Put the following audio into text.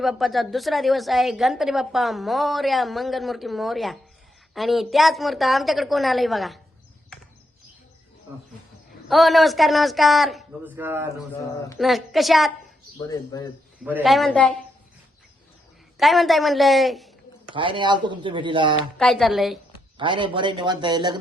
बाप्पाचा दुसरा दिवस आहे. गणपती बाप्पा मोरया, मंगलमूर्ती मोरया. आणि त्याच मूर्त आमच्याकडे कोण आलंय बघा. हो, नमस्कार नमस्कार. नमस्कार नमस्कार. कशात? बरे बरे बरे. काय म्हणताय, काय म्हणताय म्हणलंय? काय नाही, आलतो तुमच्या भेटीला. काय चाललंय? काय नाही, बरे, निवांत आहे. लग्न.